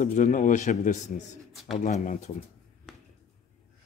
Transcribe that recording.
Üzerinden ulaşabilirsiniz. Allah'a emanet olun.